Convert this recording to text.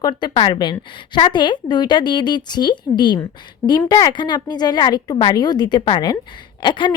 করতে পারবেন। সাথে দুইটা দিয়ে দিচ্ছি ডিম। ডিমটা এখানে আপনি চাইলে আরেকটু বাড়িয়েও দিতে পারেন। এখানে।